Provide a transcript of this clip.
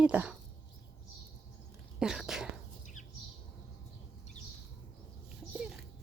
이렇게.